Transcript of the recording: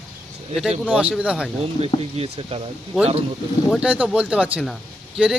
এটাই কোনো অসুবিধা হয় না। বোম রেখে গিয়েছে কারা, কি কারণ হতে পারে? ওইটাই তো বলতে পারছি না। কে।